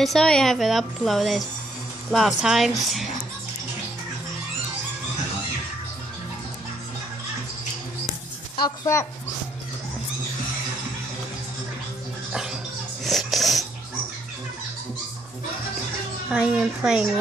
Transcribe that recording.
Sorry I haven't uploaded a lot of times. Oh crap. I am playing.